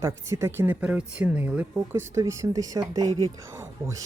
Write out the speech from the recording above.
Так, ці таки не переоцінили поки 189. Ой,